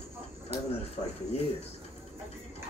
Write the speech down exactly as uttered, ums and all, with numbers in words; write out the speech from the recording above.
I haven't had a fight for years.